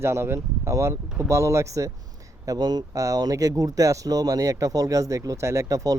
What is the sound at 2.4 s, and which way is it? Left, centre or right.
Speech, right.